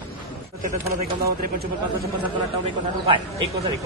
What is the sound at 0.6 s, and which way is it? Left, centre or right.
Speech, right.